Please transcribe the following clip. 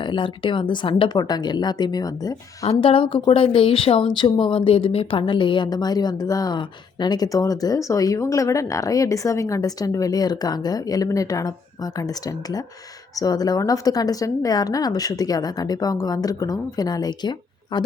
எல்லாருக்கிட்டையும் வந்து சண்டை போட்டாங்க எல்லாத்தையுமே வந்து. அந்த அளவுக்கு கூட இந்த ஈஷாவும் சும்மா வந்து எதுவுமே பண்ணலையே, அந்த மாதிரி வந்து தான் நினைக்க தோணுது. ஸோ இவங்களை விட நிறைய டிசர்விங் கண்டஸ்டன்ட் வெளியே இருக்காங்க எலிமினேட் ஆன கண்டஸ்டண்ட்டில். ஸோ அதில் one of the contestant யாருன்னா நம்ம ஸ்ருதிகா தான். கண்டிப்பாக அவங்க வந்திருக்கணும் ஃபினாலேக்கு. அது.